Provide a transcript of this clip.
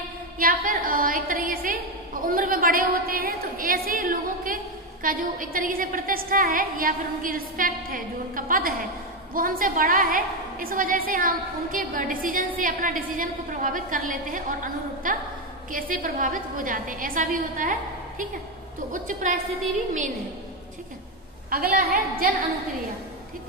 या फिर एक तरीके से उम्र में बड़े होते हैं, तो ऐसे लोगों के का जो एक तरीके से प्रतिष्ठा है या फिर उनकी रिस्पेक्ट है, जो उनका पद है वो हमसे बड़ा है, इस वजह से हम उनके डिसीजन से अपना डिसीजन को प्रभावित कर लेते हैं और अनुरूपता कैसे प्रभावित हो जाते हैं, ऐसा भी होता है, ठीक है। तो उच्च परिस्थिति भी मेन है, ठीक है। अगला है जन अनुक्रिया, ठीक।